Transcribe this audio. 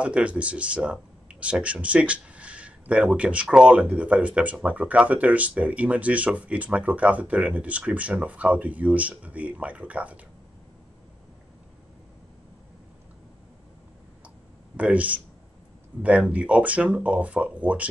Microcatheters. This is section 6. Then we can scroll and do the various types of microcatheters, there are images of each microcatheter and a description of how to use the microcatheter. There's then the option of watching.